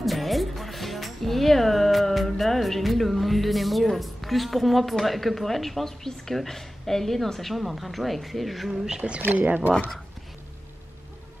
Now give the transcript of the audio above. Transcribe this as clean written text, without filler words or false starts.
Belle. Et là j'ai mis le monde de Nemo plus pour moi que pour elle, je pense, puisque elle est dans sa chambre en train de jouer avec ses jeux. Je sais pas si vous allez la voir.